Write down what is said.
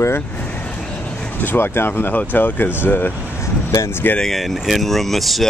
Just walked down from the hotel because Ben's getting an in-room massage.